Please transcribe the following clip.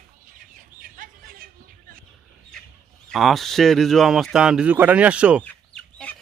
আসছে রিজু আমস্তান। রিজু, কটা নিয়ে আসছো?